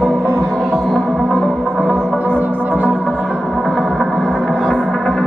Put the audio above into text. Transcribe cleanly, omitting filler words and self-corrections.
(no speech)